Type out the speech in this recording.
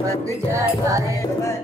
जलाए।